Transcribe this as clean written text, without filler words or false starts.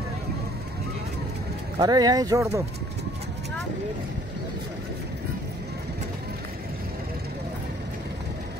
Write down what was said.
अरे यहीं छोड़ दो।